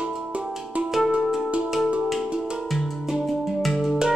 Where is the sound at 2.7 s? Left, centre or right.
Centre.